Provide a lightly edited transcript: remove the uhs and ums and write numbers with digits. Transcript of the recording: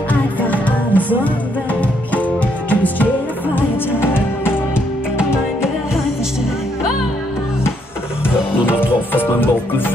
Einfach alle Sorgen weg. Du bist jeder Feiertag mein Geheimversteck. Hör nur noch drauf, was mein Bauchgefühl.